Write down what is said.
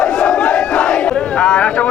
রাষ্ট্রপতি।